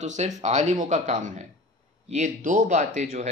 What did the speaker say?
तो सिर्फ आलिमों का काम है। ये दो बातें जो है।